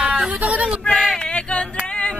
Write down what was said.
Tunggu, tunggu, tunggu. Pre, kondre.